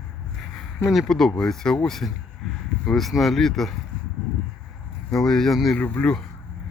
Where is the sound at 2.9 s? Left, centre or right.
Centre.